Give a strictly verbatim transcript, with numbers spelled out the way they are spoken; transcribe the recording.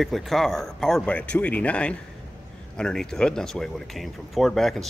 Particular car powered by a two eighty-nine underneath the hood. That's the way it would have came from Ford back in